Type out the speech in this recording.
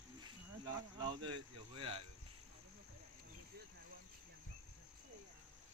老的有回来了。老的会回来。我觉得台湾养老。对呀。